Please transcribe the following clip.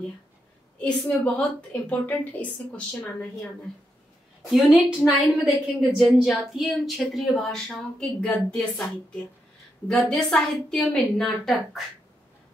इसमें बहुत इंपॉर्टेंट है, इससे क्वेश्चन आना ही आना है। यूनिट 9 में देखेंगे जनजातीय एवं क्षेत्रीय भाषाओं के गद्य साहित्य। गद्य साहित्य में नाटक।